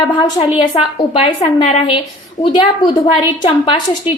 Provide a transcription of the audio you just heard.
प्रभावशाली असा उपाय सांगणार आहे. उद्या बुधवारी चंपाषष्ठी.